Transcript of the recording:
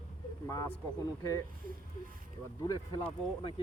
মাছ কখন উঠে, এবার দূরে ফেলাবো নাকি।